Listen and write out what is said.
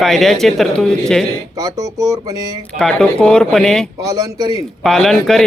कायद्याचे तरतुदीचे काटेकोरपणे काटेकोरपणे पालन करीन. पालन करीन.